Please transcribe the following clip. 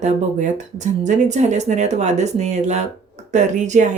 आता बघूयात, झणझणीत झाले असणार, यात वादच नाही. याला तर्री जी आहे.